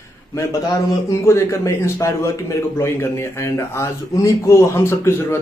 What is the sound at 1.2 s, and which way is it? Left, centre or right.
A man's voice, left.